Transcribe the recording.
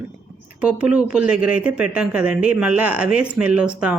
పప్పులు ఉప్పుల దగ్గర అయితే పెట్టాం కదండి, మళ్ళీ అవే స్మెల్ వస్తూ.